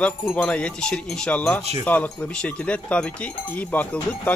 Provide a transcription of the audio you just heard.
Kurbana yetişir inşallah. Yetişir. Sağlıklı bir şekilde tabii ki iyi bakıldı.